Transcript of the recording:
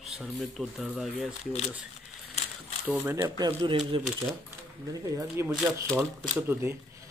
Sir में तो दर्द आ गया इसकी वजह से। तो मैंने अपने अब्दुल रहीम से पूछा, मैंने कहा यार ये मुझे आप सॉल्व करके तो दें।